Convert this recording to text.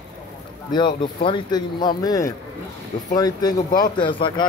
Yo, the funny thing, my man, the funny thing about that is, like I